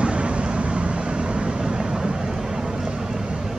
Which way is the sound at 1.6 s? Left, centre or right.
Right.